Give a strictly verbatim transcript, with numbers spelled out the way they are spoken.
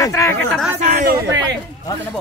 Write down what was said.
¿Qué está pasando, pues?